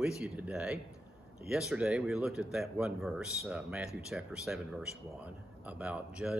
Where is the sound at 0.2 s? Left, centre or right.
Centre.